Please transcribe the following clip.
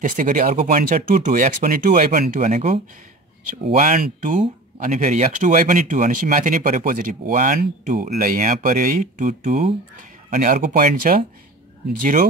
त्यस्तै गरी अर्को पोइन्ट छ 2 2, एक्स पनि 2 वाइ पनि 2 भनेको 1 2, अनि फेरि एक्स 2 वाइ पनि 2 भनेपछि माथि नै पऱ्यो पोजिटिभ 1 2, ल यहाँ पऱ्यो है 2 2। अनि अर्को पोइन्ट छ 0।